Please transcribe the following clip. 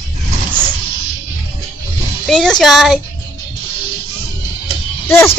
Please subscribe.